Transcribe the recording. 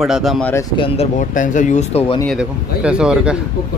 पड़ा था हमारा, इसके अंदर बहुत टाइम से यूज़ तो हुआ नहीं है। देखो कैसे और का।